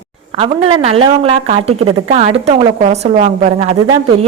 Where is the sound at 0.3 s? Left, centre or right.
Right.